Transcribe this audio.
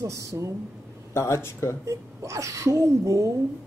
Tática. E achou um gol.